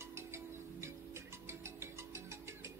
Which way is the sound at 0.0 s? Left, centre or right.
Right.